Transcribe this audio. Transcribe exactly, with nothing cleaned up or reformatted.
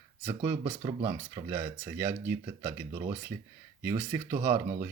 з якою без проблем справляються як діти, так і дорослі, і усі, хто гарно логічно.